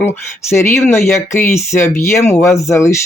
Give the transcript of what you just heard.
Все рівно якийсь об'єм у вас залишиться.